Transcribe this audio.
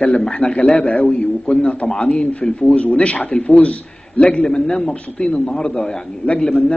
نتكلم، إحنا غلابة قوي وكنا طمعانين في الفوز ونشحت الفوز لأجل ما ننام مبسوطين النهارده، يعني لأجل ما ننام.